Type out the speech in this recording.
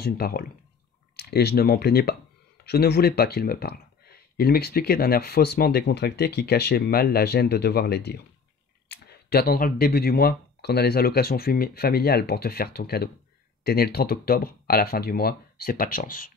Une parole. Et je ne m'en plaignais pas. Je ne voulais pas qu'il me parle. Il m'expliquait d'un air faussement décontracté qui cachait mal la gêne de devoir les dire. Tu attendras le début du mois, qu'on a les allocations familiales pour te faire ton cadeau. T'es né le 30 octobre, à la fin du mois, c'est pas de chance.